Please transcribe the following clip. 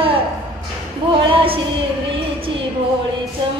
भोळ्या शिवरीची भोळीच.